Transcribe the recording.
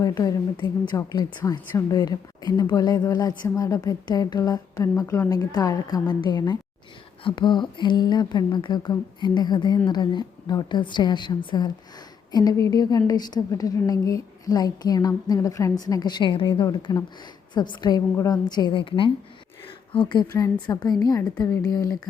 പോയിട്ട് വരുമ്പോഴത്തേക്കും ചോക്ലേറ്റ്സ് വാങ്ങിച്ചുകൊണ്ട് വരും. എന്നെ പോലെ ഇതുപോലെ അച്ഛന്മാരുടെ പെറ്റായിട്ടുള്ള പെൺമക്കളുണ്ടെങ്കിൽ താഴെ കമൻറ്റ് ചെയ്യണേ. അപ്പോൾ എല്ലാ പെൺമക്കൾക്കും എന്റെ ഹൃദയം നിറഞ്ഞ ഡോട്ടേഴ്സ് ഡേ ആശംസകൾ. എന്റെ വീഡിയോ കണ്ട് ഇഷ്ടപ്പെട്ടിട്ടുണ്ടെങ്കിൽ ലൈക്ക് ചെയ്യണം, നിങ്ങളുടെ ഫ്രണ്ട്സിനൊക്കെ ഷെയർ ചെയ്ത് കൊടുക്കണം, സബ്സ്ക്രൈബും കൂടെ ഒന്ന് ചെയ്തേക്കണേ. ഓക്കെ ഫ്രണ്ട്സ്, അപ്പോൾ ഇനി അടുത്ത വീഡിയോയിൽ.